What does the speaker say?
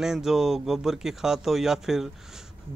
जो गोबर की खाद हो या फिर।